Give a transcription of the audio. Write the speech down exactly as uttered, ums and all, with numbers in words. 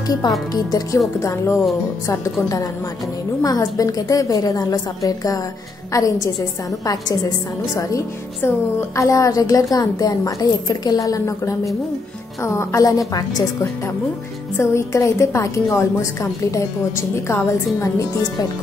పాపకి ఇద్దరికి ఒక దానిలో సర్దుకుంటాను అనమాట నేను. మా హస్బెండ్కి అయితే వేరే దానిలో సపరేట్గా అరేంజ్ చేసేస్తాను, ప్యాక్ చేసేస్తాను సారీ. సో అలా రెగ్యులర్గా అంతే అనమాట. ఎక్కడికి వెళ్ళాలన్నా కూడా మేము అలానే ప్యాక్ చేసుకుంటాము. సో ఇక్కడైతే packing almost complete అయిపోవచ్చింది. కావాల్సినవన్నీ తీసి పెట్టుకో.